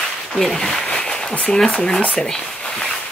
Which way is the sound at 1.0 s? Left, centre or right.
Centre.